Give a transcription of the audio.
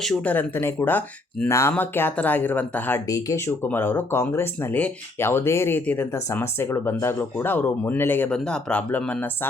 Shooter ಅಂತಲೇ ಕೂಡ ನಾಮಖ್ಯಾತರಾಗಿರುವಂತಹ ಡಿ.ಕೆ. ಶಿವಕುಮಾರ್ ಅವರು ಕಾಂಗ್ರೆಸ್ನಲ್ಲಿ ಯಾವುದೇ ರೀತಿಯಾದಂಥ ಸಮಸ್ಯೆಗಳು ಬಂದಾಗಲೂ ಕೂಡ ಅವರು ಮುನ್ನೆಲೆಗೆ ಬಂದು ಆ ಪ್ರಾಬ್ಲಮನ್ನು ಸಾಲ್ವ್.